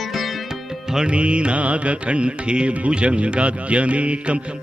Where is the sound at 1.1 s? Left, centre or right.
Right.